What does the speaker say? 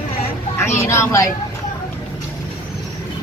Ăn gì nữa không Lì?